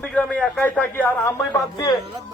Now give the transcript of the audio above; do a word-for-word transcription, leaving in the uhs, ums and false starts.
গ্রামে একাই থাকি, আর আমি বাদ দিয়ে।